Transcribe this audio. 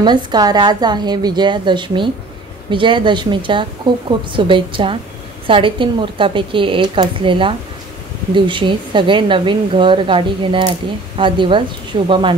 नमस्कार, आज आहे विजयादशमी. विजयादशमीच्या खूप खूप शुभेच्छा. 3.5 मुहूर्तापैकी एक असलेला दिवशी सगळे नवीन घर, गाडी घेण्यासाठी हा दिवस शुभ मानला.